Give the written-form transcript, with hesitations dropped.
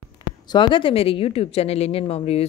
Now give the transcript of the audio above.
स्वागत है मेरे YouTube channel Indian mom reviews.